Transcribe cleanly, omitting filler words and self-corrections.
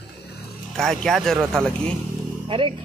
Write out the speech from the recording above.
क्या जरूरत था लकी? अरे।